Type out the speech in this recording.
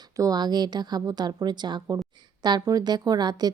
তো আগে এটা খাবো, তারপরে চা করব। তারপরে দেখো রাতে।